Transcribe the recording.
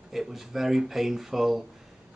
It was very painful.